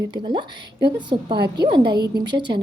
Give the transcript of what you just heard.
ಇರ್ತೀವಲ್ಲ, ಇವಾಗ ಸೊಪ್ಪು ಹಾಕಿ ಒಂದು 5 ನಿಮಿಷ ಚೆನ್ನಾಗಿ.